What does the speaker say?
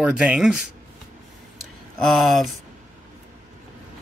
Things. Of.